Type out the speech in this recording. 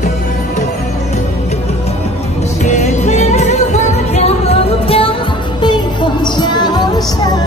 雪花飘飘，北风萧萧。